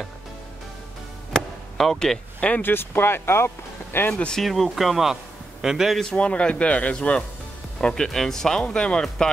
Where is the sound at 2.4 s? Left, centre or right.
Left.